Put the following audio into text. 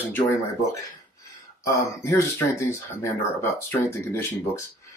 Enjoying my book. Here's the strange things, Amandar, about strength and conditioning books.